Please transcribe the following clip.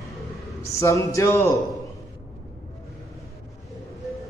समझो।